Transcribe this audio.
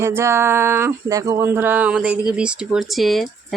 ভেজা। দেখো বন্ধুরা, আমাদের এইদিকে বৃষ্টি পড়ছে।